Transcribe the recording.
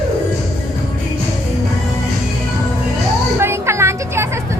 ఇంకా లంచ్ చేసేస్తున్నాం.